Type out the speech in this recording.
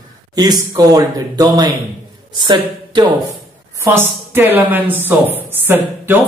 is called domain. Set of first elements of, set of.